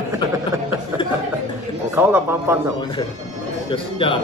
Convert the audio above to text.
もう顔がパンパンだもん。よし、じゃあ。